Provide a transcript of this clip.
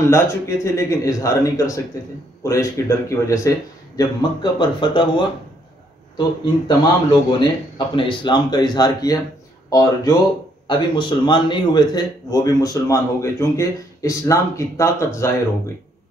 ला चुके थे लेकिन इजहार नहीं कर सकते थे कुरैश की डर की वजह से। जब मक्का पर फतह हुआ तो इन तमाम लोगों ने अपने इस्लाम का इजहार किया और जो अभी मुसलमान नहीं हुए थे वो भी मुसलमान हो गए, क्योंकि इस्लाम की ताकत ज़ाहिर हो गई।